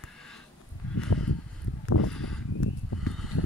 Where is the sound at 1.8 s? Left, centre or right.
Left.